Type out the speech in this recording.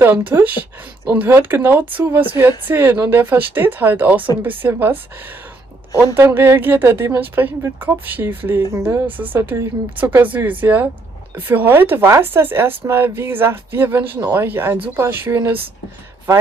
Er am Tisch und hört genau zu, was wir erzählen. Und er versteht halt auch so ein bisschen was. Und dann reagiert er dementsprechend mit Kopf schieflegen. Ne? Das ist natürlich zuckersüß, ja. Für heute war es das erstmal. Wie gesagt, wir wünschen euch ein super schönes